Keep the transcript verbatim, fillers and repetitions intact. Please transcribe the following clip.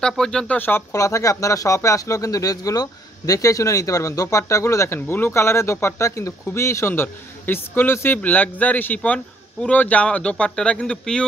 পর্যন্ত সব খোলা থাকে, আপনারা শপে আসলেও কিন্তু ড্রেসগুলো দেখে শুনে নিতে পারবেন। দোপাট্টাগুলো দেখেন, ব্লু কালারের দোপাট্টা কিন্তু খুবই সুন্দর, exclusive luxury chiffon, পুরো জামা দোপাট্টাটা কিন্তু পিওর।